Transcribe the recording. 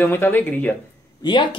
Deu muita alegria. E aqui